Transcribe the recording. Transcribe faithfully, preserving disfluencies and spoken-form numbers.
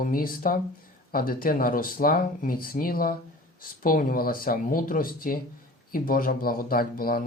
Міста, а дитина росла, міцніла, сповнювалася мудрості, і Божа благодать була.